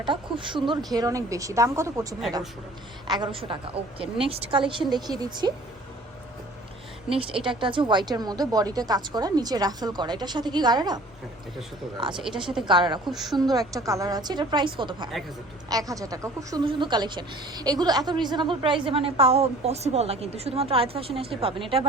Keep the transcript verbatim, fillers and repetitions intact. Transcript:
খুব সুন্দর, ঘের অনেক বেশি। দাম কত পড়ছে ভাইয়া? এগারোশো টাকা। এগারোশো টাকা। ওকে, নেক্সট কালেকশন দেখিয়ে দিচ্ছি। নেক্সট এটা একটা আছে হোয়াইটের মধ্যে, বডিতে কাজ করা, নিচে রাফেল করা। এটার সাথে কি গারারা? হ্যাঁ, এটার সাথে। আচ্ছা, এটার সাথে গারারা, খুব সুন্দর একটা কালার আছে। এটার প্রাইস কত ভাই? এক হাজার টাকা। এক হাজার টাকা। খুব সুন্দর সুন্দর কালেকশন। এগুলো এত রিজনেবল প্রাইসে মানে পাওয়া পসিবল না কিন্তু, শুধুমাত্র আয়াত ফ্যাশন আসলে পাবেন এটা।